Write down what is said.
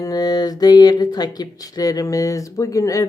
Değerli takipçilerimiz, bugün ev